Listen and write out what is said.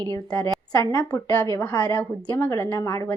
ನೀಡಿರುತ್ತಾರೆ. ಸಣ್ಣ ಪುಟ್ಟ ವ್ಯವಹಾರ ಉದ್ಯಮಗಳನ್ನು ಮಾಡುವ.